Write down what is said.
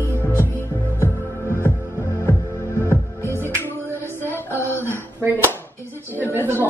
Is it cool that I said all that? Right now. Is it It's invisible.